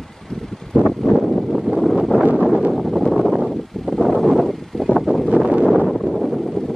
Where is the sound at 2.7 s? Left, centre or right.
Centre.